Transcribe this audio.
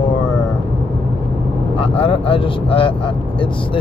Or it's.